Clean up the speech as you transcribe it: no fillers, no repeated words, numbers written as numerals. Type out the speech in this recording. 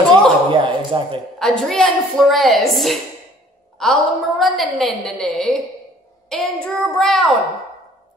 Yeah, exactly. Adrian Flores. Almaranene. Andrew Brown.